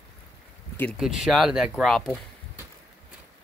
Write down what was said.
Get a good shot of that grapple.